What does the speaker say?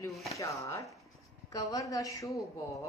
Blue chart, cover the shoe box.